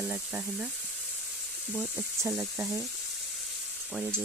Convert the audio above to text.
लगता है ना, बहुत अच्छा लगता है। और ये।